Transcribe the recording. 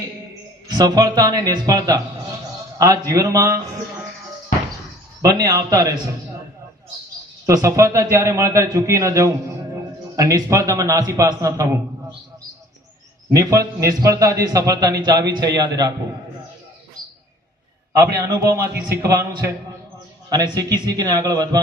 સફળતા અને નિષ્ફળતા આ જીવનમાં બંને આવતા રહેશે. તો સફળતા જ્યારે મળે ત્યારે ચૂકી ન જવું અને નિષ્ફળતામાં નાસીપાસ ન થવું. નિષ્ફળતા જે સફળતાની ચાવી છે, યાદ રાખવું. આપણે અનુભવમાંથી શીખવાનું છે અને શીખી શીખીને આગળ વધવાનું.